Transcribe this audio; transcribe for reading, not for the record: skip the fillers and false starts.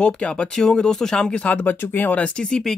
Hope कि आप अच्छे होंगे। दोस्तों शाम के 7 बज चुके हैं और STC पे।